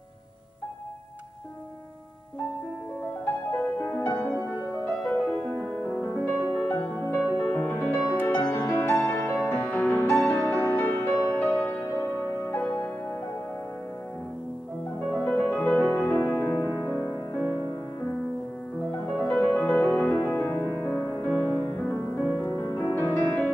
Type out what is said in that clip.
(no speech)